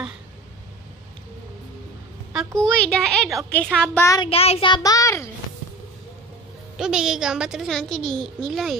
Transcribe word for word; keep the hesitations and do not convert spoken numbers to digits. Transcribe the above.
Aku wait dah end. Oke, sabar guys, sabar. Tuh bikin gambar terus nanti dinilai.